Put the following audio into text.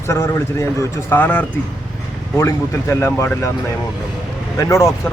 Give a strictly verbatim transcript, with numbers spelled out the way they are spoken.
Observer വിളിച്ചിട്ട് ഞാൻ ചോദിച്ചു, സ്ഥാനാർത്ഥി പോളിംഗ് ബൂത്തിൽ ചെല്ലാൻ പാടില്ല എന്ന് നിയമമുണ്ടോ? എന്നോട് ഒബ്സർവർ.